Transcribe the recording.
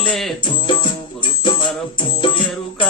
లేదు గురుతు మరపు ఎరుక.